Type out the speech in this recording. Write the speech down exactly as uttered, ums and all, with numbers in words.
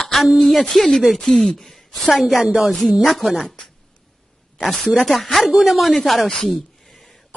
امنیتی لیبرتی سنگ‌اندازی نکند. در صورت هر گونه مانع تراشی.